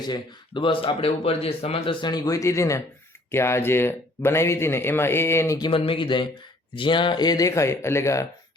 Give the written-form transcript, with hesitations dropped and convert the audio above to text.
છે. તો બસ આપણે ઉપર જે સમાંતર શ્રેણી ગોતી હતી ને, કે આ જે બનાવી હતી ને, એમાં એની કિંમત મૂકી દઈએ. જ્યાં એ દેખાય, એટલે કે.